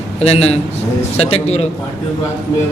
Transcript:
ಅದನ್ನು ಸತ್ಯಕ್ಕೆ ದೂರ. ಪಾಟೀಲ್ ಆತ್ಮೀಯ.